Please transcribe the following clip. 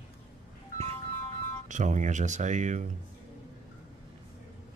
Sua unha já saiu.